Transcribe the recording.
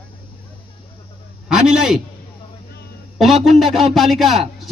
हामीलाई उमाकुण्ड गाउँपालिका।